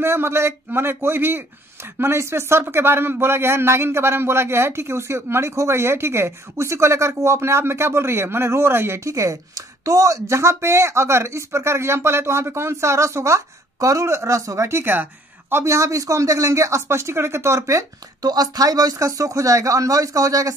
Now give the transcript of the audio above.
में मतलब एक माने कोई भी माने इस पे सर्प के बारे में बोला गया है, नागिन के बारे में बोला गया है, ठीक है, उसकी मणि खो गई है, ठीक है, उसी को लेकर वो अपने आप में क्या बोल रही है, माने रो रही है, ठीक है। तो जहां पे अगर इस प्रकार एग्जाम्पल है तो वहां पे कौन सा रस होगा, करुण रस होगा, ठीक है। अब यहाँ पे इसको हम देख लेंगे स्पष्टीकरण के तौर पे, तो अस्थाई भाव इसका शोक हो जाएगा, अनुभव इसका हो जाएगा।